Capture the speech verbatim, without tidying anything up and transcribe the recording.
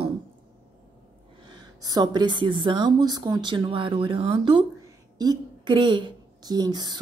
Só precisamos continuar orando e crer que em